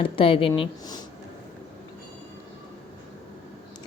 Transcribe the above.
ಮಾಡ್ತಾಯಿದ್ದೀನಿ.